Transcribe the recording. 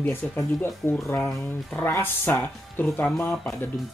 Dihasilkan juga kurang terasa, terutama pada.